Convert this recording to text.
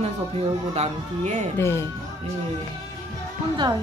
에서 배우고 난 뒤에 네. 예, 혼자.